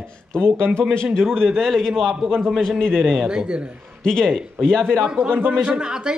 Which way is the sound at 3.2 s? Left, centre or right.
Right.